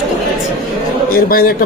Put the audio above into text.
এর বাইরে একটা।